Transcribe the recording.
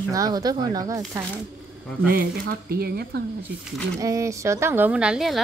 Nó của tôi không nó có thằng. Nè, cái họ tiền nhé, phân là gì. Ê, số tao người muốn đánh liền.